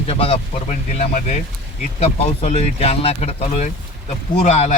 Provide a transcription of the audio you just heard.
बघा, परभणी जिल्ह्यामध्ये इतका पाऊस चालू आहे, जालनाकडे चालू आहे, तर पूर आला.